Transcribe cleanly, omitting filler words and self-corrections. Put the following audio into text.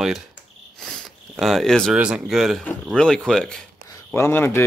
Is or isn't good really quick. What I'm going to